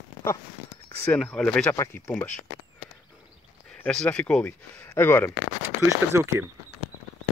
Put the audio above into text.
Oh, que cena. Olha, vem já para aqui, pombas. Esta já ficou ali. Agora, tudo isto para dizer o quê?